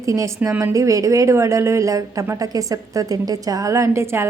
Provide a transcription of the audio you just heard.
తినేస్తున్నామండి. వేడి వేడి వడలు ఇలా టమాటా కెచప్తో తింటే చాలా అంటే చాలా.